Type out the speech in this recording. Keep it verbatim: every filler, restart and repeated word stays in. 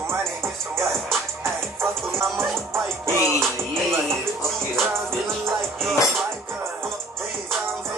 Money, yeah. Ay, fuck with my mama white Hey, hey, fuck it up, bitch. Hey.